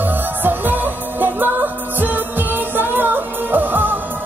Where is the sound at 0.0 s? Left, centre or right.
Right.